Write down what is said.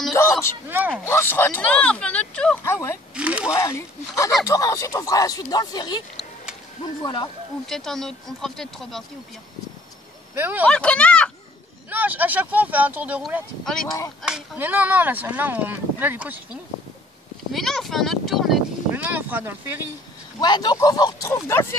Donc, Non. On se retrouve. Non, on fait un autre tour. Ah ouais, oui, ouais, allez. Un autre tour, ensuite on fera la suite dans le ferry. Donc voilà. Ou peut-être un autre. On fera peut-être trois parties au pire. Mais oui, oh le connard! Non, à chaque fois on fait un tour de roulette. Allez, ouais. Allez, mais non, non, là du coup c'est fini. Mais non, on fait un autre tour, on a dit. Mais non, on fera dans le ferry. Ouais, donc on vous retrouve dans le ferry.